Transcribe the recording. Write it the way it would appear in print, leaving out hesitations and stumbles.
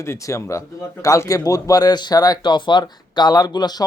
দিচ্ছি আমরা। কালকে বুধবারের সেরা একটা অফার, কালারগুলো সব।